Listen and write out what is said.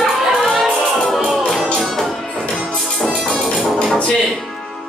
10.